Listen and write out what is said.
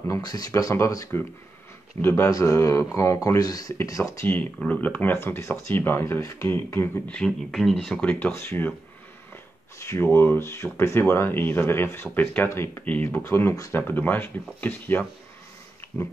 Donc c'est super sympa parce que de base, quand le jeu était sorti, la première version était sortie, ben, ils avaient fait qu'une édition collector sur PC, voilà, et ils avaient rien fait sur PS4 et Xbox One, donc c'était un peu dommage. Du coup, qu'est-ce qu'il y a? Donc